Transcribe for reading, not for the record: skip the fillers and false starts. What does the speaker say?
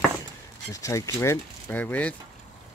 Let's take you in, bear with.